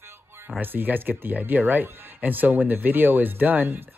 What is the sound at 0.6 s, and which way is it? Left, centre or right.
Speech, right.